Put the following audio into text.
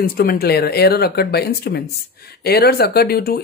Instrumental error. Error occurred by instruments. Errors occur due to